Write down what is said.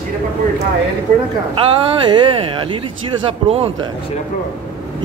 Tira pra cortar ela e pôr na caixa. Ah, é. Ali ele tira já pronta. Tira pronta.